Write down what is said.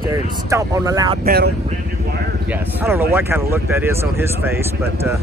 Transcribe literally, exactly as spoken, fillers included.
There and stomp on the loud pedal. Yes. I don't know what kind of look that is on his face, but uh,